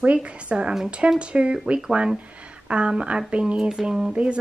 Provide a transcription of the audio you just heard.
Week, so I'm in term 2, week 1. I've been using, these